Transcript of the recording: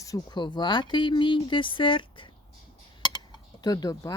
Суховатий мій десерт, то добавлю.